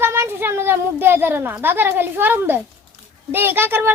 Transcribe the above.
মানুষের সামনে যায় মুখ দেয় দাঁড়া না, দাদারা খালি সরম দেয়। দে কাকার।